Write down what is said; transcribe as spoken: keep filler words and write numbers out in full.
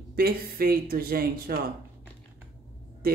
Perfeito, gente, ó.